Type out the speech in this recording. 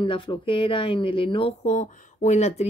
La flojera, en el enojo o en la tristeza.